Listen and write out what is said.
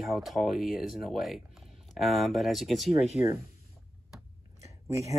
How tall he is in a way. But as you can see right here, we